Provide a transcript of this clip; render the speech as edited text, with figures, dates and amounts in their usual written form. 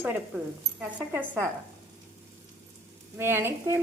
பருப்பு, கசகசா இவை அனைத்தையும்.